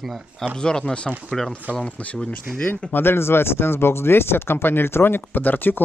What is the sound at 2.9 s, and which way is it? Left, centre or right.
Speech, left.